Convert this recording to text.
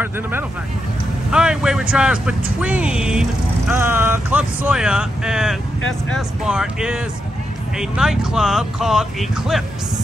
Than the Metal Factory. All right, Wayward Tryers, between Club Soya and SS Bar is a nightclub called Eclipse.